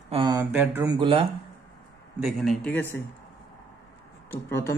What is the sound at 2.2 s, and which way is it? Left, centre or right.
Speech, centre.